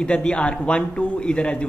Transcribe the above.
Either the arc 1 2, either as the